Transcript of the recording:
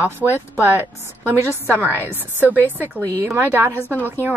Off with, but let me just summarize. So basically, my dad has been looking